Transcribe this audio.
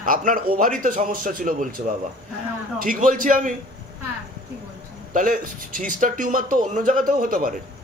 আপনার ওভারিতে সমস্যা ছিল বলছে বাবা, ঠিক বলছি আমি? হ্যাঁ, ঠিক বলছেন। তাহলে সিস্টার টিউমার তো অন্য জায়গাতেও হতে পারে।